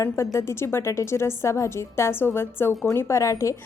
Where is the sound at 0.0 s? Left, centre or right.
Left.